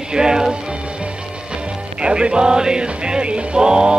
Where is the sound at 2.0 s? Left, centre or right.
Right.